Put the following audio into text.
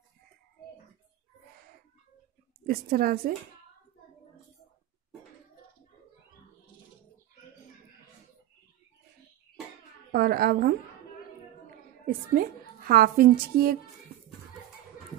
इस तरह से। और अब हम इसमें हाफ इंच की एक।